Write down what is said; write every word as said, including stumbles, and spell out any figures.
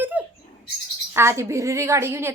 आ ती भिरिरी गाडी घेऊन येत.